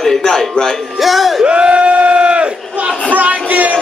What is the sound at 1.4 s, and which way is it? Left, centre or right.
Crowd, right.